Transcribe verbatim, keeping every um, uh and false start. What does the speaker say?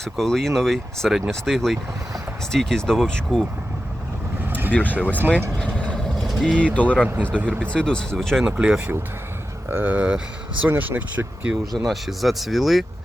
Високоолеїновий, середньостиглий, стійкість до вовчку більше восьми і толерантність до гербіциду, звичайно, Clearfield. Е, Соняшнички вже наші зацвіли.